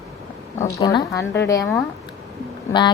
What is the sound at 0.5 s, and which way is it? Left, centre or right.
A woman's voice, centre.